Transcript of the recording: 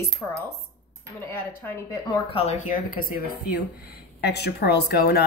These pearls. I'm going to add a tiny bit more color here because we have a few extra pearls going on.